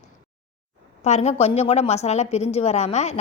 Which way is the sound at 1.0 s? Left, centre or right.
Left.